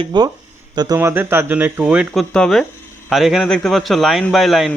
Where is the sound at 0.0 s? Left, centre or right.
Centre.